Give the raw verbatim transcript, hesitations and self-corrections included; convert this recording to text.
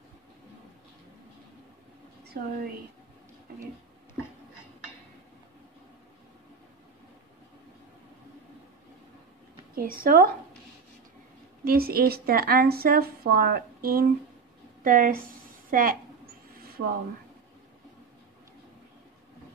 Sorry. Okay. Okay, so this is the answer for intercept form.